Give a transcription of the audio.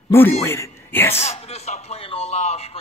Motivated. Yes. After this, I plan on live stream.